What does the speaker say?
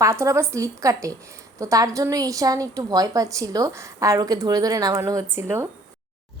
পাথর আবার স্লিপ কাটে, তো তার জন্য ঈশান একটু ভয় পাচ্ছিল আর ওকে ধরে ধরে নামানো হচ্ছিল।